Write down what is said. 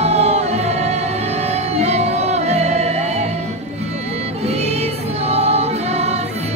Cristo.